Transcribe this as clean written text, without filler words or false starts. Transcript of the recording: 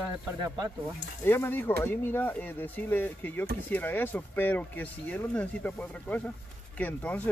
Par de zapatos, ¿va? Ella me dijo, ahí mira, decirle que yo quisiera eso, pero que si él lo necesita para otra cosa, que entonces.